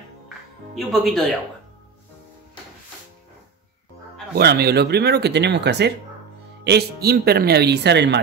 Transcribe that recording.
Y un poquito de agua. Bueno amigos, lo primero que tenemos que hacer es impermeabilizar el mate.